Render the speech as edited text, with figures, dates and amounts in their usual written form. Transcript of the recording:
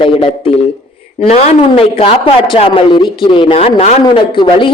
இடத்தில் நான் உன்னை காப்பாற்றாமல் இருக்கிறேனா? நான் உனக்கு வழி